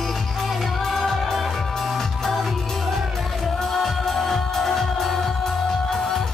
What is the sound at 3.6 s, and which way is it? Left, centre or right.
Music, centre.